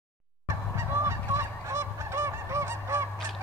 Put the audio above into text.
(no speech)